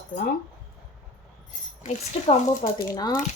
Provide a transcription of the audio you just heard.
பார்க்கலாம். Next combo பார்த்தீங்கன்னா,